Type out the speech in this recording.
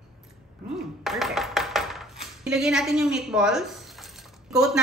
Perfect. Ilagay natin yung meatballs. Coat.